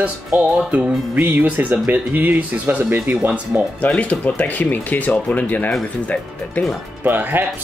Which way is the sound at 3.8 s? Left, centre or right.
Left.